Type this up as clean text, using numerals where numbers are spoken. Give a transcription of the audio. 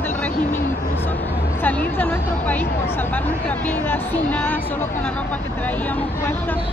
Del régimen incluso, salir de nuestro país por salvar nuestra vida sin nada, solo con la ropa que traíamos puesta.